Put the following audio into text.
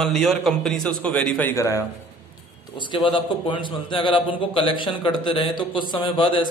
लिया और कंपनी से उसको वेरीफाई कराया, तो उसके बाद आपको पॉइंट्स मिलते हैं। अगर आप उनको कलेक्शन करते रहें तो कुछ समय बाद।